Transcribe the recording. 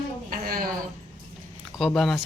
ખોબામાં.